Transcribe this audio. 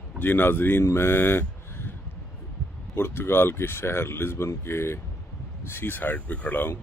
जी नाज़रीन, मैं पुर्तगाल के शहर लिस्बन के सी साइड पे खड़ा हूँ।